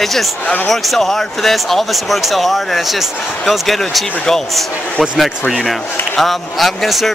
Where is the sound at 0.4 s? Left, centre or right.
Left.